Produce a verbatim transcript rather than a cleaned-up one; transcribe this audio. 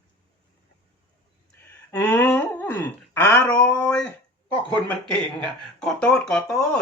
อืมอร่อยก็คนมันเก่งอ่ะขอโทษขอโทษ